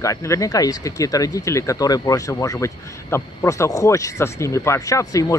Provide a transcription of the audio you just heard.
Наверняка есть какие-то родители, которые просто, может быть, там просто хочется с ними пообщаться и, может